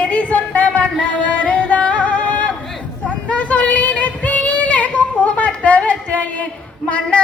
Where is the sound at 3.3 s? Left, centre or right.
Left.